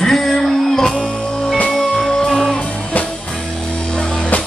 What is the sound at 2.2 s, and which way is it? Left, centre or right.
Music, centre.